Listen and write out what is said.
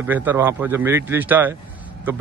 बेहतर वहाँ पर जब मेरिट लिस्ट आए तो।